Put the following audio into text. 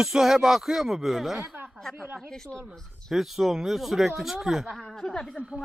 Bu su hep akıyor mu böyle? Hep akar, hiç olmaz. Hiç su olmuyor, sürekli çıkıyor. Şurada bizim.